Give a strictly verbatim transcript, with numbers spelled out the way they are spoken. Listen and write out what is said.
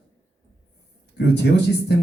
그리고 제어 시스템.